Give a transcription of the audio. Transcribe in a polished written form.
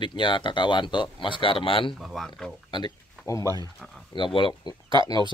Adiknya Kakak Wanto, Mas Karman. Mbah Wanto. Adik, oh Mbah ya. Nggak boleh, Kak, nggak usah.